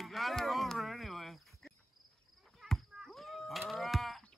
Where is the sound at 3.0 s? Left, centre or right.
Centre.